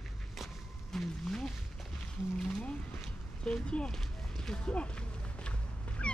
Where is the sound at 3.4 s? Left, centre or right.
Left.